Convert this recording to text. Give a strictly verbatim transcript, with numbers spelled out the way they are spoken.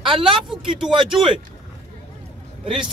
Alafu kitu wajue.